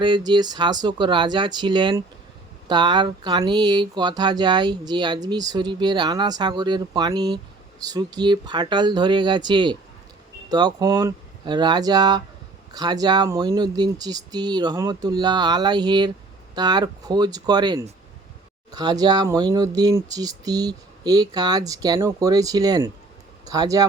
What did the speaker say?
যে শাসক রাজা ছিলেন তার কানে এই কথা যায় যে আজমির শরীফের আনা সাগরের পানি শুকিয়ে ফাটল ধরে গেছে। তখন রাজা খাজা মঈনুদ্দিন চিশতি রহমতুল্লাহ আলাইহের তার খোঁজ করেন। খাজা মঈনুদ্দিন চিশতি এ কাজ কেন করেছিলেন? খাজা।